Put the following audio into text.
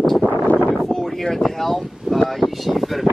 Moving forward here at the helm, you see you've got a